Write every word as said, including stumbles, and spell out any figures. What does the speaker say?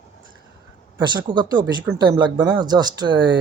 Pressure cooker তো বেশিক্ষণ time লাগবে না, জাস্ট।